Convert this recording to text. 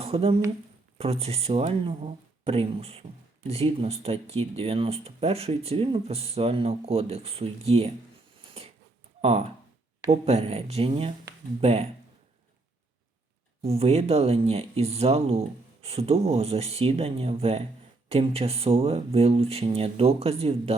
Заходами процесуального примусу. Згідно статті 91 Цивільно-процесуального кодексу є: А. Попередження, Б. Видалення із залу судового засідання, В. Тимчасове вилучення доказів.